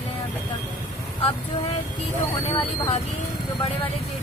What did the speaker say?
हैं अभी तक। अब जो है कि जो होने वाली भाभी, जो बड़े वाले जेठ।